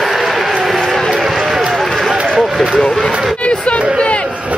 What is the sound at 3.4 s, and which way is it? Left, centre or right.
Chatter, left.